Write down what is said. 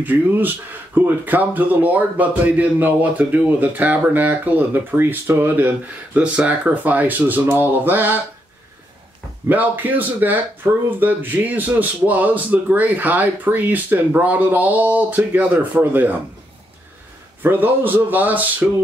Jews who had come to the Lord, but they didn't know what to do with the tabernacle and the priesthood and the sacrifices and all of that. Melchisedec proved that Jesus was the great high priest and brought it all together for them. For those of us who